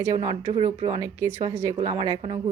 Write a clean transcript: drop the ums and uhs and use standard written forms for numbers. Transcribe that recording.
যেমন ওয়ার্ডরোবের উপরে অনেক কিছু আছে যেগুলো আমার এখনও।